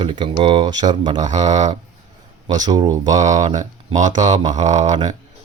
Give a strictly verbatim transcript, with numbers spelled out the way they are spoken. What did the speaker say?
சொல்லிக்கோங்கோ. ஷர்மனஹ வசுரூபான் மாதாமகான்.